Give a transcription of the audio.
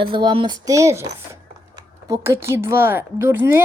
Я за вами стежив, поки ті два дурне.